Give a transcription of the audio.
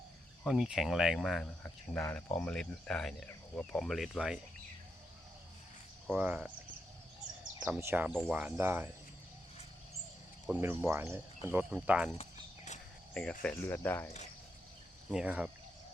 เพราะมีแข็งแรงมากนะผักเชียงดาเนี่ยเพาะเมล็ดได้เนี่ยผมก็เพาะเมล็ดไว้ เพราะว่า ทำชาเบาหวานได้ คนเป็นเบาหวานเนี่ยมันลดน้ำตาล ในกระแสเลือดได้ เนี่ยครับ